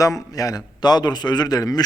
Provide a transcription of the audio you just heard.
Yani daha doğrusu özür dilerim.